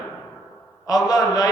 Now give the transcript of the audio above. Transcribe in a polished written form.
Allah.